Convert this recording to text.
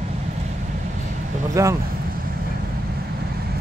Dobar dan.